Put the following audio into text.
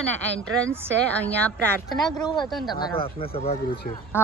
અને એન્ટ્રન્સ છે અહીંયા, પ્રાર્થના ગૃહ હતો ને તમારો? પ્રાર્થના સભાગૃહ છે.